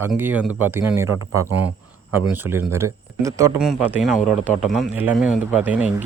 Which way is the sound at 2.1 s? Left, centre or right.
Centre.